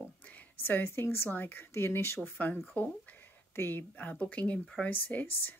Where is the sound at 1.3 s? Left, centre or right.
Left.